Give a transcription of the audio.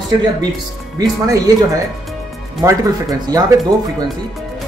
या beats, beats माने ये जो है मल्टीपल फ्रीक्वेंसी, यहाँ पे दो फ्रीक्वेंसी।